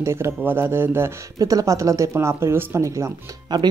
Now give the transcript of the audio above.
தேய்க்கிறப்போ, அதாவது இந்த பித்தளை பாத்திரம் தேய்ப்போம், அப்போ யூஸ் பண்ணிக்கலாம். அப்படி.